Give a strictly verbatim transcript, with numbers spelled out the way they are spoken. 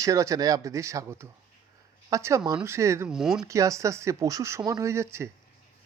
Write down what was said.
রচনায় আপনাদের স্বাগত। আচ্ছা, মানুষের মন কি আস্তে আস্তে পশুর সমান হয়ে যাচ্ছে?